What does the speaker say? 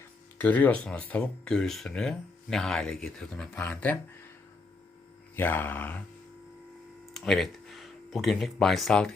Görüyorsunuz tavuk göğsünü ne hale getirdim efendim. Ya. Evet. Bugünlük Baysal.